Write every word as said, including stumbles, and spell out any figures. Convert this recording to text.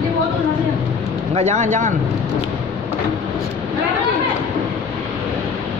Enggak, jangan, jangan.